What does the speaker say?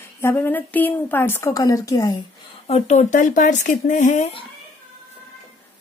यहाँ पे मैंने 3 पार्ट्स को कलर किया है और टोटल पार्ट्स कितने हैं?